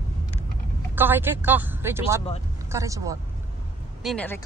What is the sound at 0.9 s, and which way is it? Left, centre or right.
Speech, centre.